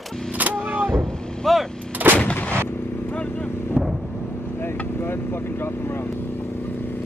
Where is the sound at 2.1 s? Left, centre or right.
Left.